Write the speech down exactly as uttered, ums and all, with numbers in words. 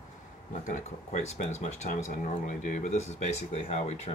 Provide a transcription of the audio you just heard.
I'm not gonna qu- quite spend as much time as I normally do, but this is basically how we trim.